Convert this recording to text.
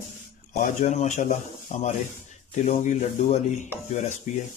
आज जो है ना माशाल्लाह हमारे तिलों की लड्डू वाली जो रेसिपी है।